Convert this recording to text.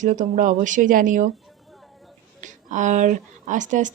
তোমরা অবশ্যই জানিও। আর আস্তে আস্তে।